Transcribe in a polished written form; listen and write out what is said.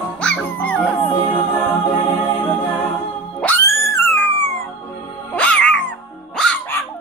This little girl, pretty little girl.